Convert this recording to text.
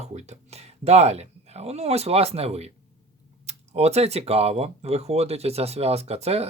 Рахуйте. Далі. Ну, ось, власне, ви. Оце цікаво, виходить оця зв'язка. Це.